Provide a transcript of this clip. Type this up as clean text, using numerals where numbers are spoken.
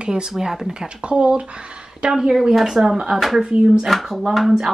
Case we happen to catch a cold. Down here we have some perfumes and colognes.